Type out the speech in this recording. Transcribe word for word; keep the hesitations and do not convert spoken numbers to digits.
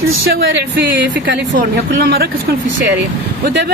الشوارع في في كاليفورنيا، كل مرة كتكون في شارع. ودابا.